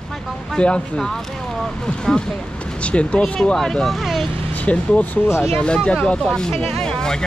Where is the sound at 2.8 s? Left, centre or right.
Left.